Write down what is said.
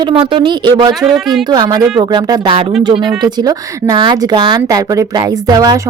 মতনই এবছরও কিন্তু আমাদের প্রোগ্রামটা দারুণ জমে উঠেছিল। নাচ গান, তারপরে প্রাইজ দেওয়া।